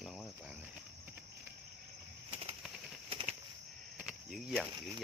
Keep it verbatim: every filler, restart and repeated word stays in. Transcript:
Nói các bạn ơi, dữ dằn dữ dằn.